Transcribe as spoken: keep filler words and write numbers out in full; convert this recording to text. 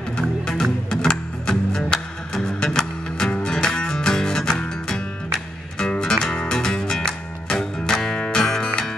(no speech)